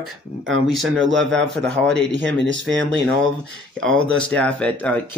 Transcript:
We send our love out for the holiday to him and his family and all the staff at